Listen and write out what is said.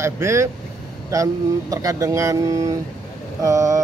FB dan terkait dengan.